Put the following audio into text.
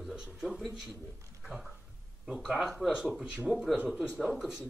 Произошло, в чем причина? Как? Ну как произошло, почему произошло? То есть наука всегда.